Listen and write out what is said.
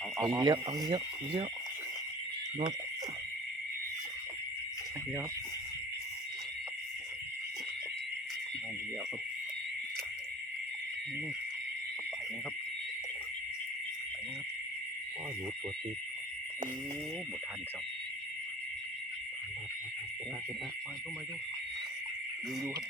เอาอีกแล้ว เอาอีกแล้ว อีกแล้ว เนาะ อีกแล้วครับ มาอีกแล้วครับ ไปนะครับ ไปนะครับ โอ้ย หลุดตัวติด โอ้ บ่ทันซ้ำ ทัน ทัน ทัน ทัน ทัน ไป ไป ไป อยู่ อยู่ครับ